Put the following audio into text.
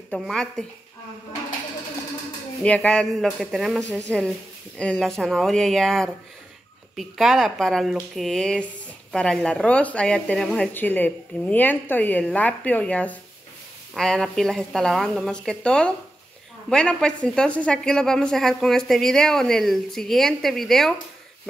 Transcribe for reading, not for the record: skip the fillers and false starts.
Tomate. Y acá lo que tenemos es la zanahoria ya picada para lo que es para el arroz. Allá tenemos el chile pimiento y el apio, ya allá en la pila se está lavando más que todo. Bueno, pues entonces aquí los vamos a dejar con este video. En el siguiente video.